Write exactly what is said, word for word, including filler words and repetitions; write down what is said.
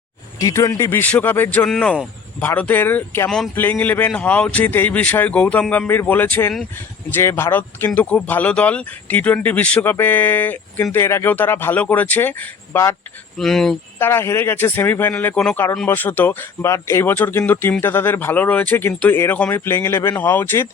T twenty বিশ্বকাপের জন্য ভারতের কেমন প্লেয়িং ইলেভেন হওয়া উচিত, এই বিষয়ে গৌতম গম্ভীর বলেছেন যে ভারত কিন্তু খুব ভালো দল। টি টোয়েন্টি বিশ্বকাপে কিন্তু এর আগেও তারা ভালো করেছে, বাট তারা হেরে গেছে সেমিফাইনালে কোনো কারণবশত। বাট এই বছর কিন্তু টিমটা তাদের ভালো রয়েছে, কিন্তু এরকমই প্লেয়িং ইলেভেন হওয়া উচিত।